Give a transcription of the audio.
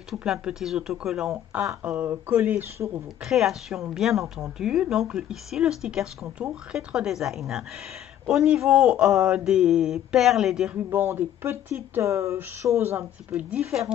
Tout plein de petits autocollants à coller sur vos créations, bien entendu. Donc ici, le stickers contour Rétro Design. Au niveau des perles et des rubans, des petites choses un petit peu différentes.